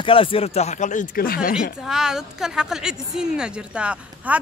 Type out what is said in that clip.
Kala sii rabtaa xaqal ciid kale. Ciid, haa, dadkan xaqal ciid isiinna jirtaa.